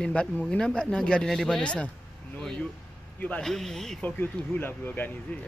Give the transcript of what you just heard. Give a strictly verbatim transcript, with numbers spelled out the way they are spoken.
Pat mouri nan nan guerre de l'indépendance lan. Non, yo, yo pa dwe mouri, fòk yo toujou la pou yo òganize.